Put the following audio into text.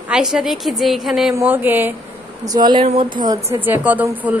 আইসা দেখি যে এখানে মগে জলের মধ্যে হচ্ছে যে কদম ফুল।